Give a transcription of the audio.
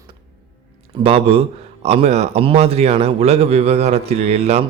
பாபு, அம்மாதிரியான உலக விவகாரத்தில் எல்லாம்.